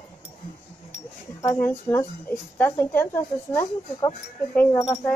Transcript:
Está tentando fazer os mesmos truques que fez na Batalha.